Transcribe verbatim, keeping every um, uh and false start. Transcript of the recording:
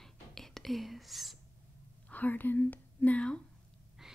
It is hardened now.